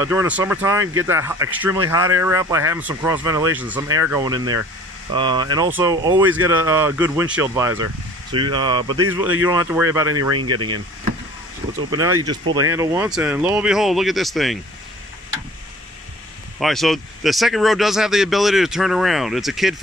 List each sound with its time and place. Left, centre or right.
0.0 s speech: centre
10.5 s speech: right
11.9 s speech: centre
12.4 s speech: right
12.7 s speech: centre
16.5 s speech: centre